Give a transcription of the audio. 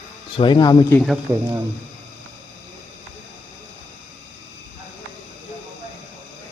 สวยงามจริงๆครับ สวยงาม